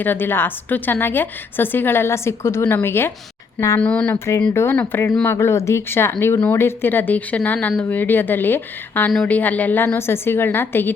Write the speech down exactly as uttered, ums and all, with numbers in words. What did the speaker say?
ಇರೋದಿಲ್ಲ, ಅಷ್ಟು ಚೆನ್ನಾಗೆ ಸಸಿಗಳೆಲ್ಲ ಸಿಕ್ಕಿದ್ವು ನಮಗೆ. ನಾನು, ನಮ್ಮ ಫ್ರೆಂಡು, ನಮ್ಮ ಫ್ರೆಂಡ್ ಮಗಳು ದೀಕ್ಷಾ, ನೀವು ನೋಡಿರ್ತೀರ ದೀಕ್ಷಾನ ನನ್ನ ವೀಡಿಯೋದಲ್ಲಿ. ನೋಡಿ, ಅಲ್ಲೆಲ್ಲನೂ ಸಸಿಗಳನ್ನ ತೆಗಿ.